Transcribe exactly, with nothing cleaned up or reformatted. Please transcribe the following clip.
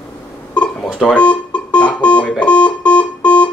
I'm gonna start at the top of the way back.